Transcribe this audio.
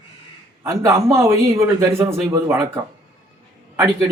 அந்த அம்மாவையும் இவர்கள் தரிசனம் செய்வது வழக்கம். அடிக்கடி.